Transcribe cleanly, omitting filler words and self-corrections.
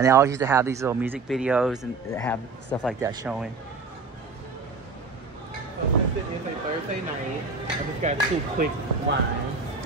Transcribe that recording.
And they always used to have these little music videos and have stuff like that showing. So since it is a Thursday night, I just got two quick wines.